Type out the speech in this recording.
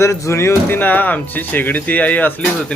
जर जुनी होती ना आमची शेगडी, ती आई असलीच होती.